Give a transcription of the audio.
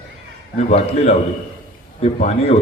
मी बाटली लावली, ते पाणी.